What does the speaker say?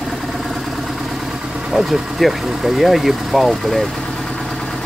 Вот же техника, я ебал, блядь.